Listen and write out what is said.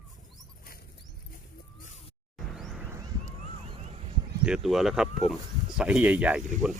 เจอตัวแล้วครับผมไซส์ใหญ่ๆหรืออ้